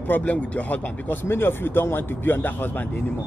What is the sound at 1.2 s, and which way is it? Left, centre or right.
Speech, left.